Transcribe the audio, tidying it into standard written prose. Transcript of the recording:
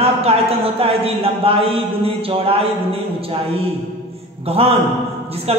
का आयतन होता है जी लंबाई गुने चौड़ाई गुने ऊंचाई। घन जिसका